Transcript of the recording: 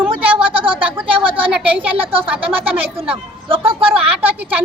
తుమ్మితే పోతుందో దగ్గుతే పోతుందో అన్న టెన్షన్లతో సతమతం అవుతున్నాం. ఒక్కొక్కరు ఆటోకి.